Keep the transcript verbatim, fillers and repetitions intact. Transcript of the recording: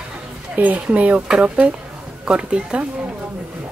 Es medio cropped, cortita.